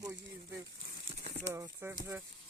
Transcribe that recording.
Поїздив. Да, це вже.